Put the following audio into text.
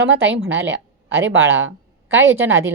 रमाताई म्हणाल्या, अरे बाळा, काय याच्या नादी.